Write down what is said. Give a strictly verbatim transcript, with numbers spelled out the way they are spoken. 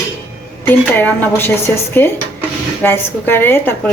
তিনটায় রান্না বসাইছি আজকে রাইস কুকারে, তারপরে।